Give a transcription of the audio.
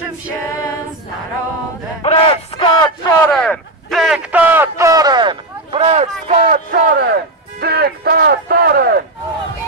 Się z narodem. Precz z Kaczorem! Dyktatorem! Precz z Kaczorem! Dyktatorem!